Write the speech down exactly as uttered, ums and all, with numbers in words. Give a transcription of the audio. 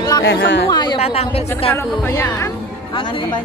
Laku semua ya, Bu. Kita tampil juga, Bu. Kebanyakan. Jangan.